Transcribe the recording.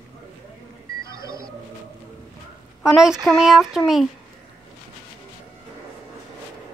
Oh no, he's coming after me.